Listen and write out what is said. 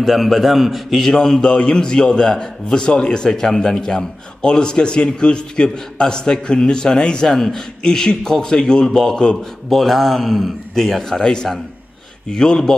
Dambadam hijron doim ziyoda, visol esa kamdan kam. Olisga sen ko'z tikib asta kunni sanaysan, eshik qoqsa yo'l boqib bolam deya qaraysan. Yo'l.